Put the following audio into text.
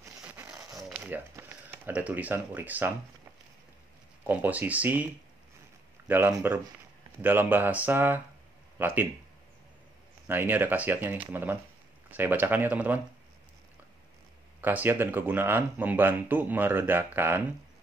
Oh ya, ada tulisan Urixam. Komposisi dalam bahasa Latin. Nah, ini ada khasiatnya nih, teman-teman. Saya bacakan ya, teman-teman. Khasiat dan kegunaan: membantu meredakan